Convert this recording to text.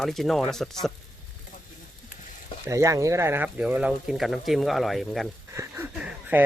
Original นะสดๆ แต่ย่างอย่างนี้ก็ได้นะครับ เดี๋ยวเรากินกับน้ำจิ้มก็อร่อยเหมือนกัน แค่